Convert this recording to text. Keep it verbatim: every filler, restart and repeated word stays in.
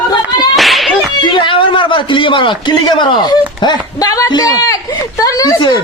তুমি আমার মারবার কিলিকে মারো, কিলিকে মারো, হ্যাঁ? বাবা, দেখ তোর কিসে?